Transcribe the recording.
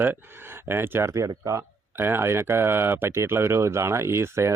ചേർത്തിയെടുക്കുക, അതിനൊക്കെ പറ്റിയിട്ടുള്ള ഒരു ഇതാണ് ഈ.